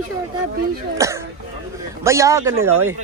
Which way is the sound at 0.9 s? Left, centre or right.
Centre.